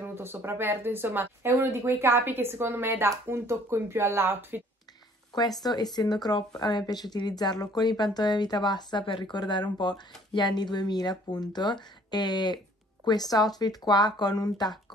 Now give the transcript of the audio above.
Tenuto sopra aperto, insomma è uno di quei capi che secondo me dà un tocco in più all'outfit. Questo, essendo crop, a me piace utilizzarlo con i pantaloni a vita bassa per ricordare un po' gli anni 2000 appunto, e questo outfit qua con un tacco.